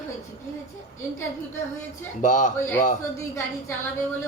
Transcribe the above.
হয়েছে, কি হয়েছে, ইন্টারভিউটা হয়েছে। ওই বাহ, বাহ। 102 গাড়ি চালাবে বলে।